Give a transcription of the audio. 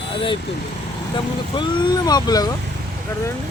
అది అయిపోయింది. ఇంతకుముందు ఫుల్ మబ్బులకు అక్కడ చూడండి.